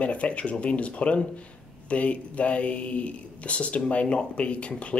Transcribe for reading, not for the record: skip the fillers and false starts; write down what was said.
Manufacturers or vendors put in, the system may not be complete.